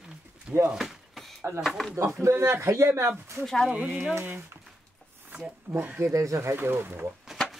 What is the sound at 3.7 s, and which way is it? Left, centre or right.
Speech, right.